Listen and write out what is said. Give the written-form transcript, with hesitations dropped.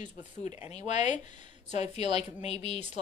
With food anyway. So I feel like maybe